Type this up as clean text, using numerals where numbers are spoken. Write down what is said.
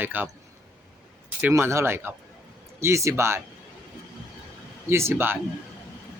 ครับ ซื้อมาเท่าไหร่ครับ 20 บาท 20 บาท。